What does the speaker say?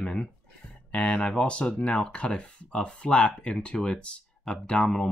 And I've also now cut a flap into its abdominal